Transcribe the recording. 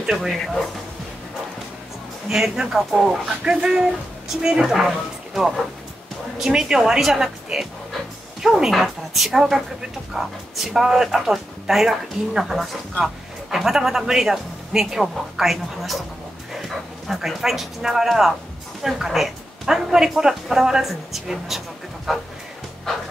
と思います。ね、なんかこう学部決めると思うんですけど、決めて終わりじゃなくて、興味があったら違う学部とか違う、あと大学院の話とか、いやまだまだ無理だと思ってね、今日も学会の話とかもなんかいっぱい聞きながら、なんかね、あんまりこだわらずに自分の所属とか。